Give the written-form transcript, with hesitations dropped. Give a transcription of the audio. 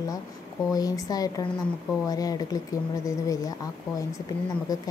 Coins ആയിട്ടാണ് നമുക്ക് ഓരോ ആഡ് ക്ലിക്ക് ചെയ്യുമ്പോൾ ഇത് വരിക. ആ കോയിൻസ് പിന്നെ നമുക്ക്.